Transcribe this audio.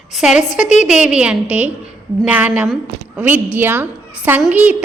సరస్వతీదేవి అంటే జ్ఞానం, విద్య, సంగీతం.